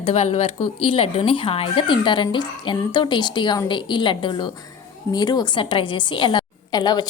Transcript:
పెద్దవాళ్ళ వరకు ఈ లడ్డూని హాయిగా తింటారండి. ఎంతో టేస్టీగా ఉండే ఈ లడ్డూలు మీరు ఒకసారి ట్రై చేసి ఎలా.